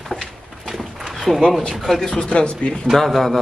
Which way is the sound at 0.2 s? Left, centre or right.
Centre.